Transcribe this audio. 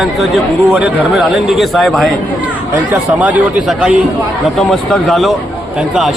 त्यांचं जे गुरुवर्य धर्मवीर आनंद दिघे साहेब आहे, त्यांच्या समाधीवरती सकाळी नतमस्तक झालो. त्यांचा.